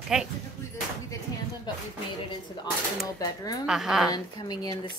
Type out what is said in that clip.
Okay. Typically this would be the tandem, but we've made it into the optional bedroom. And coming in, this